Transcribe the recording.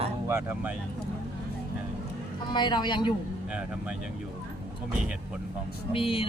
ว่าทำไม ทำไมเรายังอยู่ ทำไมยังอยู่ก็มีเหตุผลของ มี